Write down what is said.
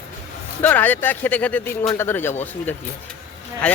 ধর 1000 টাকা খেতে খেতে 3 ঘন্টা ধরে যাবো, অসুবিধা কি আছে?